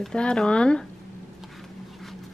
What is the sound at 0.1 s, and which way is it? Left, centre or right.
Speech, centre.